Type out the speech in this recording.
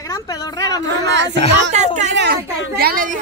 Gran pedorrera, no. Ya le dije.